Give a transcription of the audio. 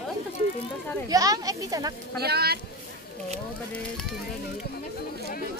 Ya ang ek dicanak. Oh, bade.